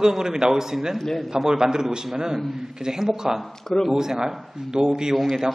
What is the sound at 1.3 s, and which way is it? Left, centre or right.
A man's voice, centre.